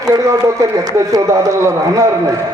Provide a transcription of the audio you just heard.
केडगाव डोक्यात घेतल्याशिवाय दादाला राहणार नाही.